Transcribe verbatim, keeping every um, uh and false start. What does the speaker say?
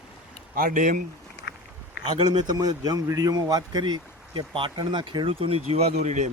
આ ડેમ આગળ મેં તમે જેમ વિડીયોમાં વાત કરી કે પાટણના ખેડૂતોની જીવાદોરી ડેમ.